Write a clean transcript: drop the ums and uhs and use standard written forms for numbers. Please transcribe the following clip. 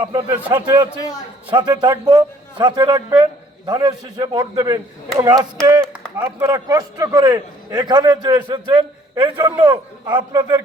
আপনাদের সাথে আছি, সাথে থাকবো, সাথে রাখবেন, ধানের শীষে ভোট দেবেন। এবং আজকে আপনারা কষ্ট করে এখানে যে এসেছেন, এই জন্য আপনাদের।